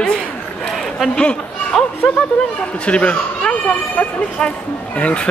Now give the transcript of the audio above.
Und diesmal. Oh, so, warte, langsam. Bitte, Liebe. Langsam, lass dich nicht reißen. Er hängt fest.